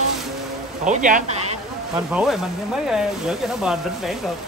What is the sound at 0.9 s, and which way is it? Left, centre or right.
Speech, right.